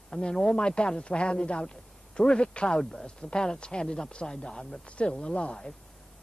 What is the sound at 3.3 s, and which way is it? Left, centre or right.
Speech, left.